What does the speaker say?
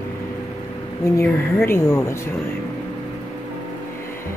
When you're hurting all the time.